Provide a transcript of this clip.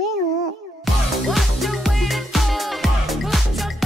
What you waiting for? Put your